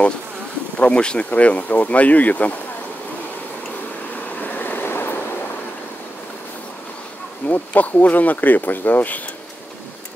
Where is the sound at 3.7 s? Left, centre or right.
Left.